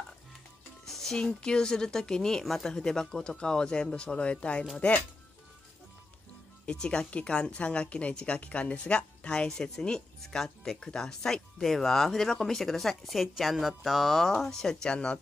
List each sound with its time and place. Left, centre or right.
0.8 s speech: centre; by 5.0 s left
6.6 s speech: centre